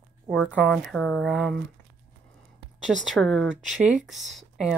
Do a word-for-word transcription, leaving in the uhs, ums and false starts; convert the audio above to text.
Work on her, um, just her cheeks and